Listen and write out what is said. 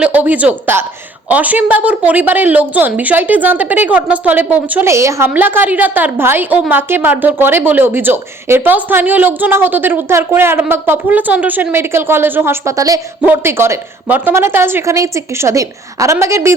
অভিযোগ তার। অসীমবাবুর পরিবারের লোকজন বিষয়টি জানতে পেরে ঘটনাস্থলে পৌঁছলে হামলাকারীরা তার ভাই ও মাকে মারধর করে বলে অভিযোগ। এরপর স্থানীয় লোকজন আহতদের উদ্ধার করে আরামবাগ প্রফুল্লচন্দ্র সেন মেডিকেল কলেজ ও হাসপাতালে ভর্তি করেন। বর্তমানে তারা সেখানেই চিকিৎসাধীন। আরামবাগের।